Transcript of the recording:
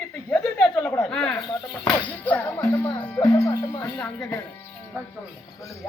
எதுவுமே சொல்லக்கூடாது. அங்க கேளு. சொல்லுவியா?